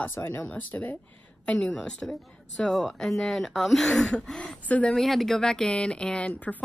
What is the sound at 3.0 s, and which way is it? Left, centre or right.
Speech, centre.